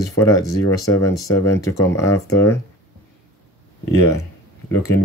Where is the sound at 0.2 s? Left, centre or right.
Centre.